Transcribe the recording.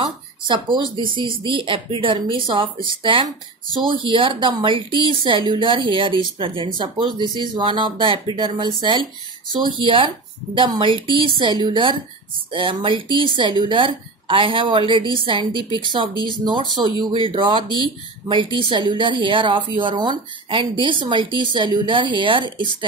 Suppose this is the epidermis of stem. So here the multicellular hair is present. Suppose this is one of the epidermal cell. So here the multicellular, I have already sent the pics of these notes, so you will draw the multicellular hair of your own, and this multicellular hair